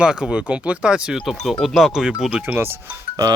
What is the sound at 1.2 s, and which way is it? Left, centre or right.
Speech, centre.